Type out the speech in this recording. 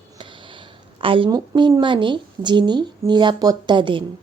আল মুমিন মানে যিনি নিরাপত্তা দেন।